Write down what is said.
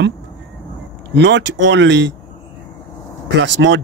Not only Plasmodium.